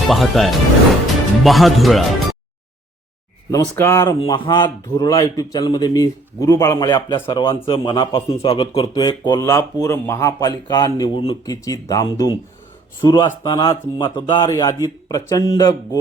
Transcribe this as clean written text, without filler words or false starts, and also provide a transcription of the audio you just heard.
पाहताय महाधुरळा. नमस्कार, महाधुरळा यूट्यूब चॅनलमध्ये मी गुरुबाळ माळे आपल्या सर्वांचं मनापासून स्वागत करतोय. कोल्हापूर महापालिका निवडणुकीची धामधूम सुरू असतानाच मतदार यादीत प्रचंड.